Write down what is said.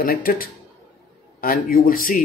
Connect it and you will see